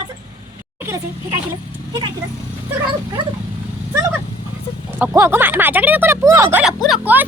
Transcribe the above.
काय केलं हे? काय केलं? हे काय केलं? चल घरात, घरात. चल लवकर. अगो अगो, माझ्याकडे नको लपू. अगं, लपू नको.